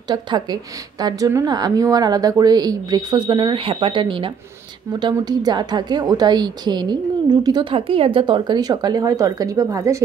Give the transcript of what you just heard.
টুকটাক থাকে, তার জন্য না আমিও আর আলাদা করে এই ব্রেকফাস্ট বানানোর হ্যাপাটা নিই না। মোটামুটি যা থাকে ওটাই খেয়ে নিই। রুটি তো থাকেই, আর যা তরকারি সকালে হয়, তরকারি বা ভাজা।